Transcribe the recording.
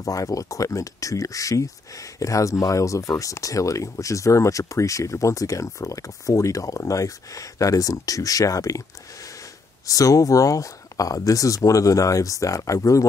Survival equipment to your sheath. It has miles of versatility, which is very much appreciated, once again, for like a $40 knife. That isn't too shabby. So overall, this is one of the knives that I really want.